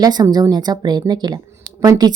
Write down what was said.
समजवण्याचा प्रयत्न केला, पण तिचे.